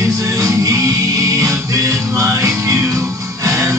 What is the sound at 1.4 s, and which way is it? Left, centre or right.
Music, right.